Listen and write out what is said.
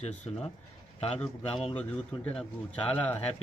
చేస్తున్నా. తాండూరు గ్రామంలో తిరుగుతుంటే నాకు చాలా హ్యాపీ.